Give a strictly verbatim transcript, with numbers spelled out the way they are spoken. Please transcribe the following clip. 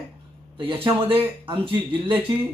तर याच्यामध्ये आमची जिल्ह्याची.